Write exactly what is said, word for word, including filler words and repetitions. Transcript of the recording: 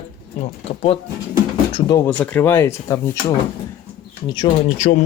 Ну, капот чудово закривається, там нічого, нічого, нічому.